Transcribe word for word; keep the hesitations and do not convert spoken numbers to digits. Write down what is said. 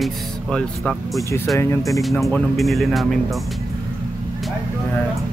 All stock, which is ayun yung tinignan ko nung binili namin to. Ayan.